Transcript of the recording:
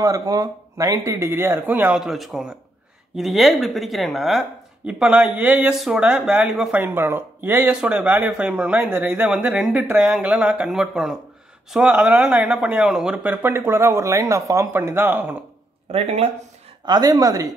இருக்கும்? 90 டிகிரியாக இருக்கும். ஞாபகத்தில் வச்சுக்கோங்க. இது ஏன் இப்படி பிரிக்கிறேன்னா, இப்போ நான் ஏஎஸோட வேல்யூவை ஃபைன் பண்ணணும். ஏஎஸோட வேல்யூவை ஃபைன் பண்ணணும்னா இந்த இதை வந்து ரெண்டு ட்ரையாங்கிளை நான் கன்வெர்ட் பண்ணணும். ஸோ அதனால் நான் என்ன பண்ணி ஆகணும்? ஒரு பெர்பெண்டிகுலராக ஒரு லைன் நான் ஃபார்ம் பண்ணி தான் ஆகணும். ரைட்டுங்களா? அதே மாதிரி.